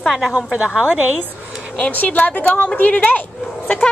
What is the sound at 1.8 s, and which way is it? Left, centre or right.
A woman's voice, left.